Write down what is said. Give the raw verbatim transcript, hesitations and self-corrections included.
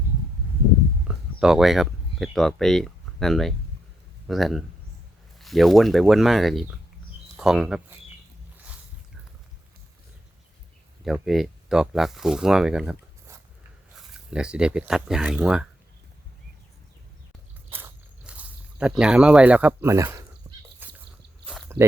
ตอกไว้ครับ ไปตอกไปนั่นไว้ เพราะฉะนั้น เดี๋ยววนไปวนมากก็ดี คลองครับ เดี๋ยวไปตอกหลักผูกงัวไปกันครับ แล้วสิได้ไปตัดหญ้าให้งัว ตัดหญ้ามาไว้แล้วครับมันน่ะ